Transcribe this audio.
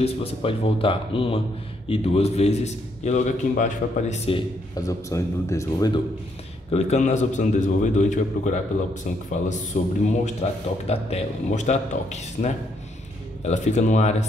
Isso você pode voltar uma e duas vezes e logo aqui embaixo vai aparecer as opções do desenvolvedor. Clicando nas opções do desenvolvedor, a gente vai procurar pela opção que fala sobre mostrar toque da tela, mostrar toques, né? Ela fica numa área.